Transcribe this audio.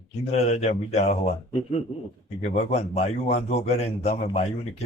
ઇન્દ્ર રાજા મીડા આહવાન કે ભગવાન, બાયુ વાંધો કરે ને તમે બાયુને.